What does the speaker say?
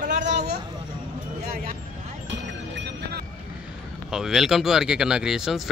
Welcome to RK Kanna creations.